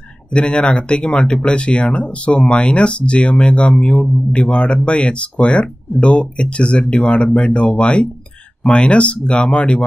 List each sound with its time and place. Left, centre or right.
0.3 s speech: centre
9.5 s speech: centre